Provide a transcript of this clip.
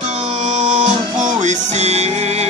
Puisi.